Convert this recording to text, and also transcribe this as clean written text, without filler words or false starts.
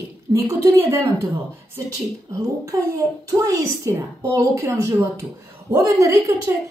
Niko to nije demantovao. Znači, Luka je, to je istina o Lukinom životu. Ove narikače.